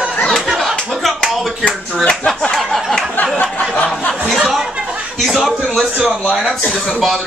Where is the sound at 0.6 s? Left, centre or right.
Centre.